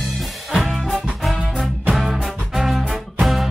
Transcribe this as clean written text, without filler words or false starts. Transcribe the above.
(no speech)